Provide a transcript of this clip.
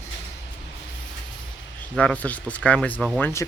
Зараз уже спускаємось в вагончик.